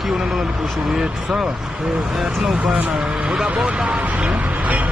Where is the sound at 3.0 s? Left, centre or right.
Centre.